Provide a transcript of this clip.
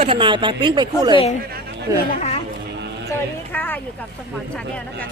ทนายไปปิ้งไปคู่เลย นี่นะคะ สวัสดีค่ะ อยู่กับสมรชาแนลนะคะ